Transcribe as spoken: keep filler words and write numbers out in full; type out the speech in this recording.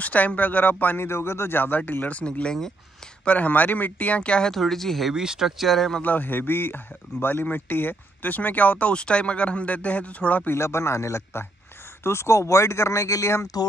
उस टाइम पे अगर आप पानी दोगे तो ज़्यादा टिलर्स निकलेंगे। पर हमारी मिट्टियाँ क्या है, थोड़ी सी हेवी स्ट्रक्चर है, मतलब हेवी वाली मिट्टी है, तो इसमें क्या होता है उस टाइम अगर हम देते हैं तो थोड़ा पीलापन आने लगता है। तो उसको अवॉइड करने के लिए हम थोड़ा।